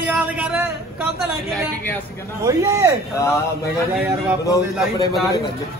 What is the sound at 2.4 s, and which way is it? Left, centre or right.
Speech, centre.